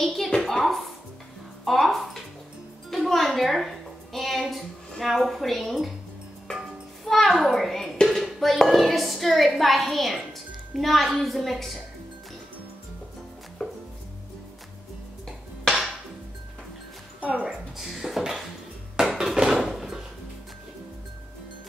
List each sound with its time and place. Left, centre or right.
0.0 s a sound: centre
1.6 s a woman's voice: centre
7.1 s a child's voice: centre
13.6 s music: centre
15.6 s music: centre
17.2 s a woman's voice: right
17.5 s speech: centre
19.1 s a sound: centre